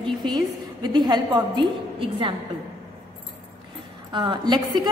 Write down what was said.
Phase with the help of the example. Lexical.